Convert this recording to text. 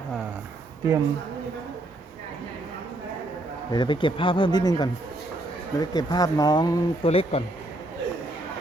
เตรียม เดี๋ยวจะไปเก็บภาพเพิ่มนิดนึงก่อน เดี๋ยวไปเก็บภาพน้องตัวเล็กก่อน